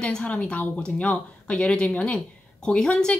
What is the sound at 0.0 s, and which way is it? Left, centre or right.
A woman's voice, centre.